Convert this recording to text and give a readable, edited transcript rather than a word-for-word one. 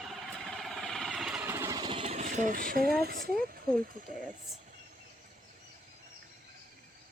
সর্ষে গাছে ফুল ফুটে গেছে।